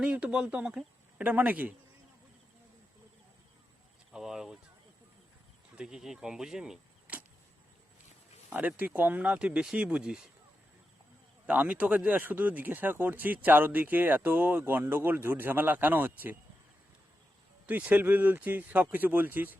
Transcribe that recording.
তো বলতো আমাকে, এটা মানে কি? আবার বলছি, দেখি কি কম বুঝি আমি? আরে তুই কম না, তুই বেশিই বুঝিস। তা আমি তোকে শুধু জিজ্ঞাসা করছি, চারদিকে এত গন্ডগোল ঝুট ঝামেলা কেন হচ্ছে? তুই সেলফি তুলছিস, সব কিছু বলছিস।